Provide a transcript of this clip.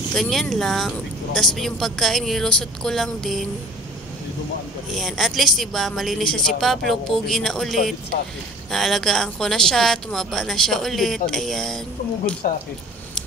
Ganyan lang. Tapos yung pagkain, nilusot ko lang din. Ayan. At least, diba, malinis na si Pablo, pogi na ulit. Naalagaan ko na siya, tumaba na siya ulit. Ayan. Tumugod sa akin.